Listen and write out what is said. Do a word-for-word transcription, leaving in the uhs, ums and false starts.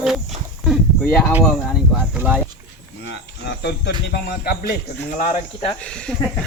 Kuya awa aning ko atulay. Mga mga tudtod ni bang mga kable kag mga larag kita.